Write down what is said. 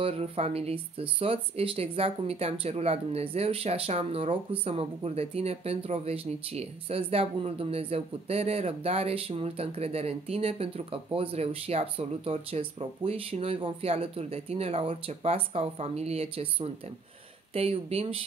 Familist soț, ești exact cum mi te-am cerut la Dumnezeu și așa am norocul să mă bucur de tine pentru o veșnicie. Să-ți dea bunul Dumnezeu putere, răbdare și multă încredere în tine, pentru că poți reuși absolut orice îți propui și noi vom fi alături de tine la orice pas ca o familie ce suntem. Te iubim și